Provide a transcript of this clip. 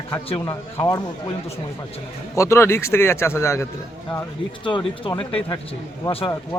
খাচ্ছেও না, খাওয়ার পর্যন্ত সময় পাচ্ছে না। কতটা রিস্ক থেকে যাচ্ছে আসা যাওয়ার ক্ষেত্রে? হ্যাঁ, রিস্ক তো অনেকটাই থাকছে। কুয়াশা।